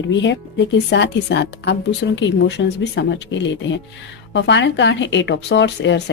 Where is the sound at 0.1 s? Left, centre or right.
Left.